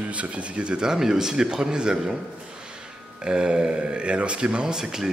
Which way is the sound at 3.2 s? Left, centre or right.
Right.